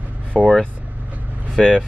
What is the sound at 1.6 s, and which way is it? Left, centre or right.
Speech, centre.